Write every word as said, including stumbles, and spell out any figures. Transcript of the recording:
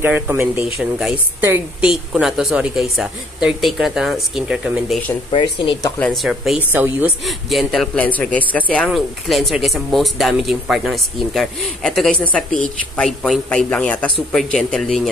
Recommendation, guys. Third take ko na to. Sorry guys ah. Third take ko na to ng skincare recommendation. First, you need to cleanse your face. So, use gentle cleanser, guys. Kasi ang cleanser, guys, ang most damaging part ng skincare. Ito guys, nasa P H five point five lang yata. Super gentle din yan.